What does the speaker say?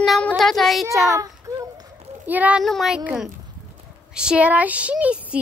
Ne-am mutat aici, era numai câmp. Și era și nisip.